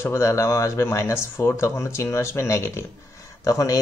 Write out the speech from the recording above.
তাহলে আমার আসবে -4, তখন চিহ্ন আসবে নেগেটিভ। তখন এই